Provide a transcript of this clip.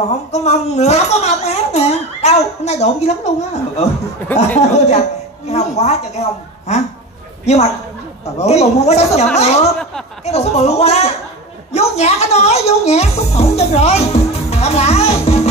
Không có mông nữa. Sao có mông áo nè. Đâu? Hôm nay độn dữ lắm luôn á. Ừ. Cái hông quá cho cái hông. Hả? Nhưng mà cái bụng không có chấp nhận được. Cái bụng bự quá. Vô nhạc anh ơi, vô nhạc, xúc thủ chân rồi. Làm lại.